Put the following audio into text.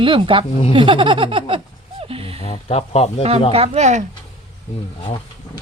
ลืมกลับ ครับกลับพร้อมเลยพี่น้อง ห้ามกลับเลย เอา